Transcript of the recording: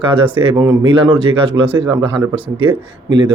কাজ আছে এবং মিলানোর যে কাজগুলো আছে সেটা আমরা 100% দিয়ে মিলিয়ে দেওয়ার।